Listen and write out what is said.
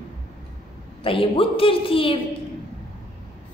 طيب والترتيب؟